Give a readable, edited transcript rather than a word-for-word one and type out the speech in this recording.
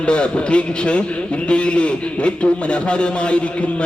പ്രത്യേകിച്ച് ഇന്ത്യയിലെ ഏറ്റവും മനോഹരമായിരിക്കുന്ന.